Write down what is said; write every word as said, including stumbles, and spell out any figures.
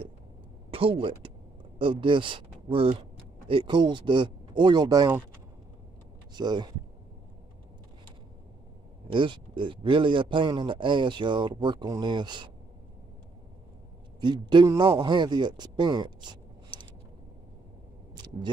coolant of this where it cools the oil down. So it's, it's really a pain in the ass, y'all, to work on this. If you do not have the experience,